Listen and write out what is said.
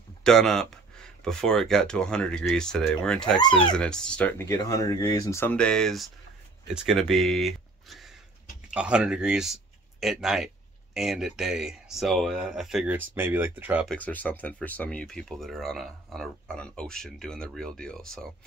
done up before it got to 100 degrees today. We're in Texas and it's starting to get 100 degrees, and some days it's going to be 100 degrees at night and at day. So I figure it's maybe like the tropics or something for some of you people that are on an ocean doing the real deal. So.